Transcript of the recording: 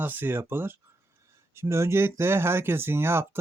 Nasıl yapılır? Şimdi öncelikle herkesin yaptığı